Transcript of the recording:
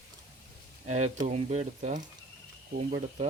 തൂമ്പെടുത്ത കൂമ്പെടുത്ത.